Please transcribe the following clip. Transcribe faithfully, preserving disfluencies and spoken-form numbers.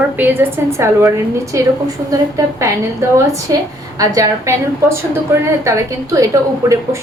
পেয়ে যাচ্ছেন। সালোয়ারের নিচে এরকম সুন্দর একটা প্যানেল দেওয়া আছে। আর যারা প্যানেল পছন্দ করে না, তারা কিন্তু এটা উপরে।